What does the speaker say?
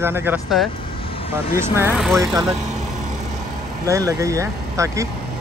जाने का रास्ता है और बीच में है वो एक अलग लाइन लगाई है ताकि।